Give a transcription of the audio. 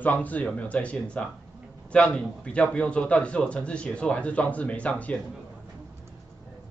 装置有没有在线上，这样你比较不用说到底是我程式写错还是装置没上线。